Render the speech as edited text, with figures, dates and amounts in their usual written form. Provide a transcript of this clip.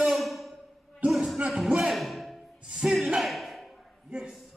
Doest not well, sin life. Yes.